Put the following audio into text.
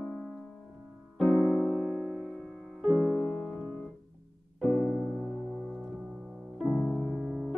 (no speech)